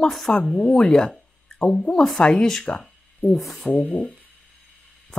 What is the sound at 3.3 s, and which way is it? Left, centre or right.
Speech, centre.